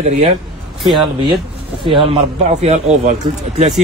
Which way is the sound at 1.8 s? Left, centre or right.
Centre.